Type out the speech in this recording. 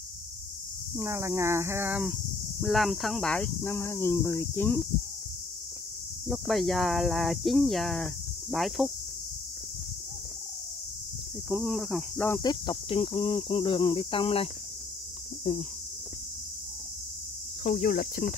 Nay là ngày 25 tháng 7 năm 2019. Lúc bây giờ là 9 giờ 7 phút. Thì cũng đang tiếp tục trên con đường bê tông này. Khu du lịch sinh.